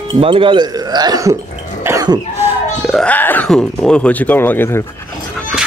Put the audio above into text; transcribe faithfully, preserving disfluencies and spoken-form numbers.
बंद कर। ओए होए, छिकाउण लगे थे।